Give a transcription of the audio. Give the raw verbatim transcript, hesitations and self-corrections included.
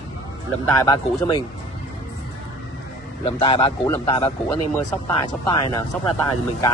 Lầm tài ba củ cho mình. Lầm tài ba củ, lầm tài ba củ anh em ơi, sóc tài, sóc tài nè, sóc ra tài thì mình cái.